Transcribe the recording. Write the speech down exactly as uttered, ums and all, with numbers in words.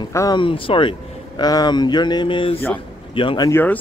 Um, sorry. Um, your name is? Young. Young, and yours?